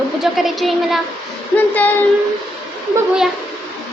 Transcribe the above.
पूजा करायची आहे मला, नंतर बघूया.